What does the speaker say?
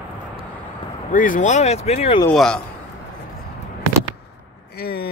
Reason why, it's been here a little while.